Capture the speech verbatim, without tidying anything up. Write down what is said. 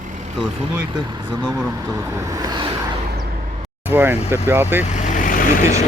Телефонуйте за номером телефону. Volkswagen T п'ять.